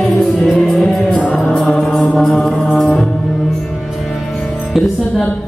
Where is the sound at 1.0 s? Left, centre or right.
Left.